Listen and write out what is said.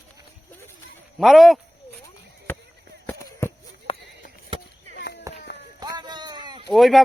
মারো। ওইভাবে।